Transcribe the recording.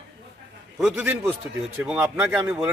প্রতিদিন প্রস্তুতি হচ্ছে। এবং আপনাকে আমি বলে